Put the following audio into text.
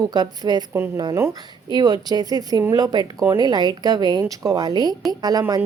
2 cups వేసుకుంటున్నాను. ఇవి వచ్చేసి సిమ్లో పెట్టుకొని లైట్గా వేయించుకోవాలి. అలా.